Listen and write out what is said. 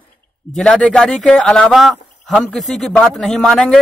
जिलाधिकारी के अलावा हम किसी की बात नहीं मानेंगे।